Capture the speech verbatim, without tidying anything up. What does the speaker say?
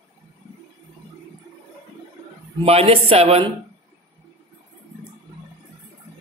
minus seven.